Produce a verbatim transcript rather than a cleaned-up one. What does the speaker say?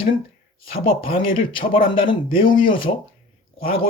사법 방해를 처벌한다는 내용이어서 과거.